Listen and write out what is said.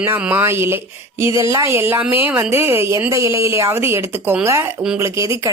மா இலை, இதெல்லாம் எல்லாமே வந்து எந்த இலையிலையாவது எடுத்துக்கோங்க. உங்களுக்கு எது